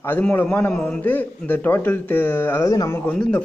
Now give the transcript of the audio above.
அது மூலமாக நம்ம வந்து இந்த டோட்டல், அதாவது நமக்கு வந்து இந்த.